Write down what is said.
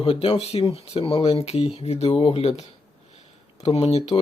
Дня всім, це маленький відеоогляд про монітор.